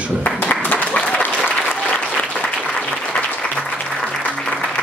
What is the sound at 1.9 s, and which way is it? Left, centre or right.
Applause, left.